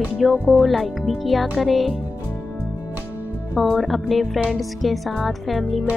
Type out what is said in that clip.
Video को like भी किया करें और अपने फ्रेंड्स के साथ, फैमिली।